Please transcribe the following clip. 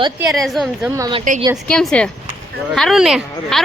અત્યારે જો જમવા માટે ગયો છે. કેમ છે? સારું ને? સારું.